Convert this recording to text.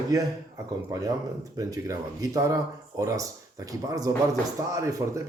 Akompaniament będzie grała gitara oraz taki bardzo, bardzo stary fortepian.